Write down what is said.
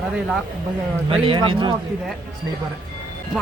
ಬರೋದೇ ಇಲ್ಲ. ಟ್ರೈನ್ ಇವಾಗ ಮೂವ್ ಆಗ್ತಿದೆ. ಸ್ಲೀಪರ್.